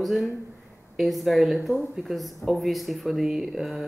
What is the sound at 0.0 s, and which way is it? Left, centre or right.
Speech, centre.